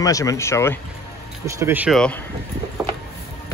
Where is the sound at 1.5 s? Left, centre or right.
Centre.